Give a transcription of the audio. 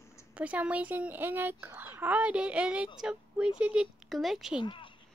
For some reason, and I caught it, and it's some reason it's glitching.